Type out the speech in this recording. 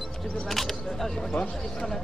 Żeby wam się oczywiście.